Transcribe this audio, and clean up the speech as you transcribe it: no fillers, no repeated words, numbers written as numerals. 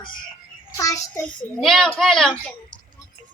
First হইছে। নেও খাইলাম।